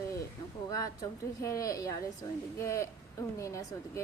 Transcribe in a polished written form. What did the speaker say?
ကိုကကြုံတွေ့ခဲ့တဲ့အရာလေးဆိုရင်တကယ်ဥအနေနဲ့ဆိုတကယ်။